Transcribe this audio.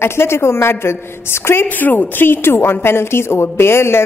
Atletico Madrid scraped through 3-2 on penalties over Bayer.